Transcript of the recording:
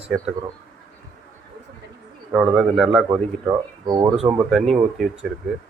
சேர்த்துக்கிறோம். அவ்வளோதான். இது நல்லா கொதிக்கிட்டோம். இப்போ ஒரு சொம்பு தண்ணி ஊற்றி வச்சுருக்கு.